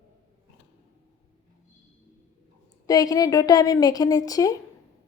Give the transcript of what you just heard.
তো এখানে ডোটা আমি মেখে নিচ্ছি।